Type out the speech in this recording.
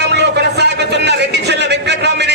కొనసాగుతున్న రెడ్డిచెల్ల వెంకటరామిరెడ్డి.